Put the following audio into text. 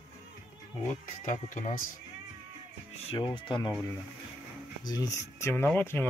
Вот так вот у нас все установлено. Извините, темновато немного.